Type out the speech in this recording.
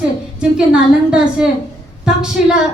છે, જેમ કે નાલંદા છે, તક્ષશિલા.